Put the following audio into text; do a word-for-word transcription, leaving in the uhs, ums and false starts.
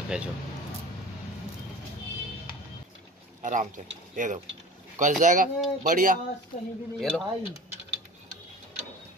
खींचो आराम से, ये दो कस जाएगा बढ़िया। कहीं भी नहीं ये लो। भाई।